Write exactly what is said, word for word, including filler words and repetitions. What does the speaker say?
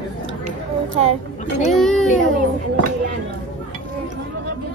Okay. Mm.